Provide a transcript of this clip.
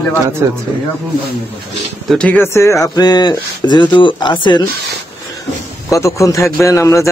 আচ্ছা আচ্ছা, এরকম ধরনের কথা। তো ঠিক আছে, আপনি যেহেতু আছেন, কতক্ষণ থাকবেন আমরা।